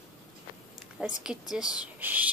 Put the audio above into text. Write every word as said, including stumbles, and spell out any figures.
Let's get this.